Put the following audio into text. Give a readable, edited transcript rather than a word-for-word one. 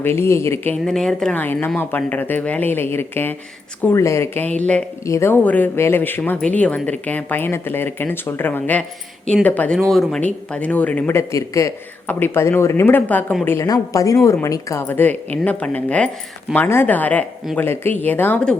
வெளியே இருக்கேன், இந்த நேரத்தில் நான் என்னம்மா பண்ணுறது, வேலையில் இருக்கேன், ஸ்கூலில் இருக்கேன், இல்லை ஏதோ ஒரு வேலை விஷயமா வெளியே வந்திருக்கேன், பயணத்தில் இருக்கேன்னு சொல்கிறவங்க இந்த 11 மணி 11 நிமிடத்திற்கு, அப்படி 11 நிமிடம் பார்க்க முடியலன்னா 11 மணிக்காவது என்ன பண்ணுங்க, மனதார உங்களுக்கு ஏதாவது.